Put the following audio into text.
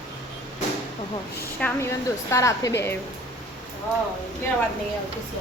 ઓહો, શ્યામ ઇવન દોસ્તાર હાથે બે. હા, એટલે અવાજ નહીં આવતો.